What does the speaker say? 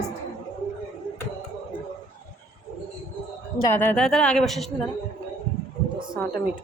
দাঁড়া দাঁড়া দাঁড়া দাঁড়া, আগে বসিস না, দাঁড়া। সাউন্ডটা মিট।